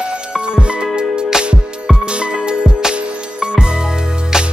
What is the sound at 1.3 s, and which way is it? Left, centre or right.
Music, centre.